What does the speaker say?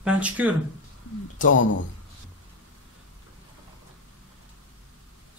Ben çıkıyorum. Tamam oğlum.